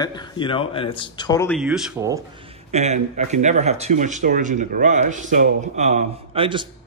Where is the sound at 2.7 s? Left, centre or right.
Right.